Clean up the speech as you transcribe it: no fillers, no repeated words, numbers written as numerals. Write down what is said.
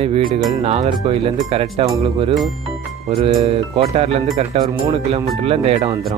வீடுகள் நாகர்கோயிலேருந்து கரெக்டாக உங்களுக்கு ஒரு கோட்டார்லேருந்து கரெக்டாக ஒரு 3 கிலோமீட்டரில் இந்த இடம் வந்துடும்.